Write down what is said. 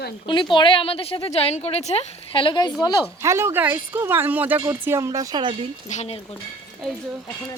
উনি পরে আমাদের সাথে জয়েন করেছে। হ্যালো গাইস বলো। হ্যালো গাইস, খুব মজা করছি আমরা সারাদিন। ধানের গোলা। এই যে।